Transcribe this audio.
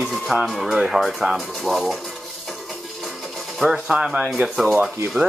Easy time or really hard times this level. First time I didn't get so lucky, but